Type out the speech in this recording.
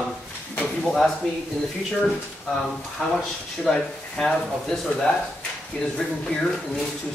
When people ask me in the future, how much should I have of this or that, it is written here in these two